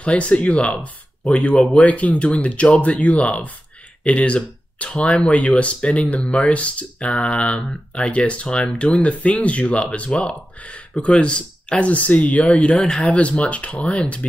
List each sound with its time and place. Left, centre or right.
0.0 s speech: left
12.7 s speech: centre